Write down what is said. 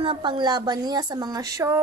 Panglaban niya sa mga show.